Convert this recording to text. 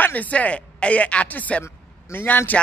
Ne sɛ ɛyɛ atesɛm menya nte.